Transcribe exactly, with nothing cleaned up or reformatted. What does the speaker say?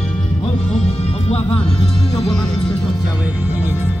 O, o, obławami, licznymi obławami przez oddziały niemieckie.